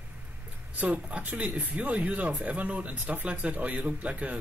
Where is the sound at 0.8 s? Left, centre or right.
Right.